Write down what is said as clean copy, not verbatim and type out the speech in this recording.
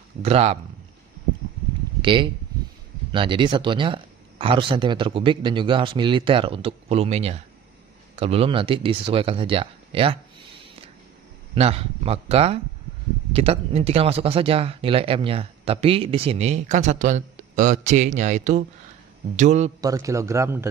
gram. Oke. Nah, jadi satuannya harus sentimeter kubik dan juga harus mililiter untuk volumenya. Kalau belum nanti disesuaikan saja ya. Nah, maka kita tinggal masukkan saja nilai M-nya. Tapi di sini kan satuan C-nya itu joule per kilogram.